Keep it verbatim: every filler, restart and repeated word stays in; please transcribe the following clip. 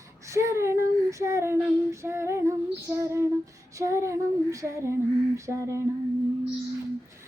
ശരണം ശരണം ശരണം ശരണം ശരണം ശരണം ശരണം.